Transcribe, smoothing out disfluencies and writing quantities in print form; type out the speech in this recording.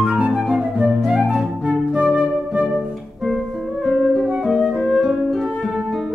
(no speech)